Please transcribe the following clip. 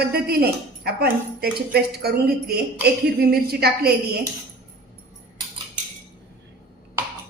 पद्धतीने आपण त्याची पेस्ट करून घेतली आहे. एक हिरवी मिरची टाकलेली आहे.